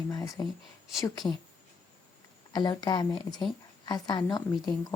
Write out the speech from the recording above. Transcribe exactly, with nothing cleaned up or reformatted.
မှာဆိုရင်ရှုခင်းအလုပ်တက်ရမယ့်အချိန် 朝の meeting ကို。